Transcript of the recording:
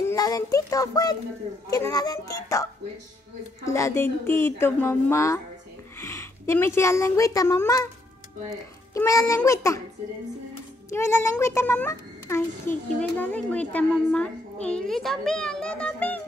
La dentito fue. Tiene la dentito. La dentito, mamá. Dime si la lengüita, mamá. Dime la lengüita. Dime la lengüita, mamá. Ay, sí, dime la lengüita, mamá. Y little bit, little bit.